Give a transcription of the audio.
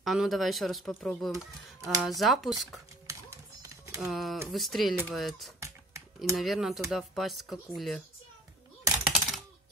А ну давай еще раз попробуем. Запуск выстреливает. И, наверное, туда в пасть к акуле.